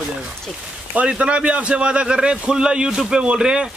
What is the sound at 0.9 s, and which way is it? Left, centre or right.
Speech, centre.